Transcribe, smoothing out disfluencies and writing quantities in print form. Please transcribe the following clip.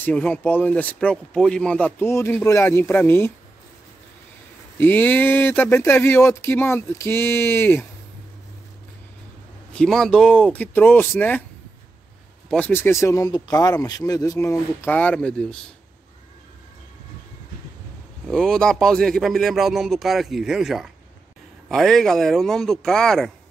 O João Paulo ainda se preocupou de mandar tudo embrulhadinho pra mim. E também teve outro que mandou, que trouxe, né? Posso me esquecer o nome do cara, mas meu Deus, como é o nome do cara, meu Deus. Eu vou dar uma pausinha aqui pra me lembrar o nome do cara aqui, venho já. Aí, galera, o nome do cara.